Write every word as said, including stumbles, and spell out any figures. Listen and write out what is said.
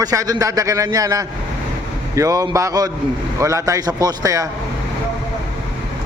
Masyadong dadaganan yan ha. Yung bakod, wala tayo sa poste ha.